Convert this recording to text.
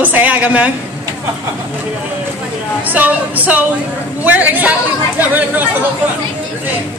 寫啊咁樣。So where exactly? Yeah, right across the whole front.